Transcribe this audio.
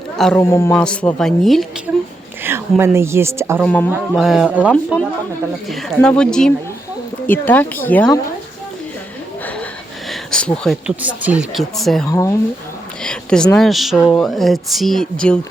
Аромамасло ванільки. У мене є аромалампа на воді. І так я. Слухай, тут стільки цього. Ти знаєш, що ці ділки.